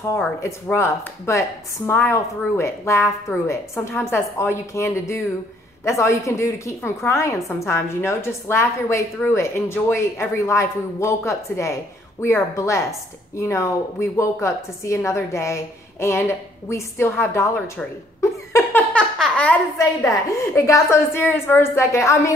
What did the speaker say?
Hard, it's rough, but smile through it, laugh through it. Sometimes that's all you can to do. That's all you can do to keep from crying sometimes, you know, just laugh your way through it. Enjoy every life. We woke up today. We are blessed. You know, we woke up to see another day and we still have Dollar Tree. I had to say that. It got so serious for a second. I mean,